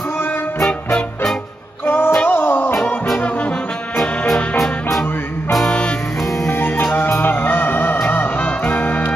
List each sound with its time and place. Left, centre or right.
1.9 s music: left
3.2 s brass instrument: left
5.7 s music: centre
6.4 s music: left